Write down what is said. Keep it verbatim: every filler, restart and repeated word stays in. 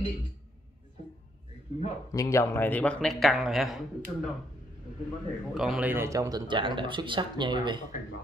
Nhưng dòng này thì bắt nét căng rồi ha. Con ly này trong tình trạng đẹp xuất sắc nha quý vị.